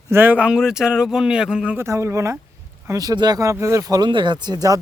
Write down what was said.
যাই হোক, আঙ্গুরের চারা রোপণ নিয়ে এখন কোনো কথা বলবো না, আমি শুধু এখন আপনাদের ফলন দেখাচ্ছি। যার।